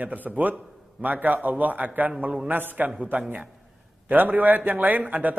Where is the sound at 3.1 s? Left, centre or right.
Right.